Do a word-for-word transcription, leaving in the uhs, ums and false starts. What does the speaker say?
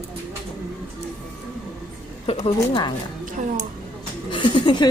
佢佢好硬㗎。係啊。